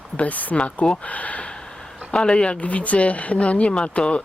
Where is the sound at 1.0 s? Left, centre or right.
Left.